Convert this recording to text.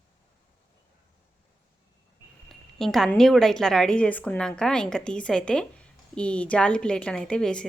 ఇంకా అన్నీ కూడా ఇట్లా రెడీ చేసుకున్నాక ఇంకా తీసి అయితే ఈ జాలి ప్లేట్లను అయితే వేసే.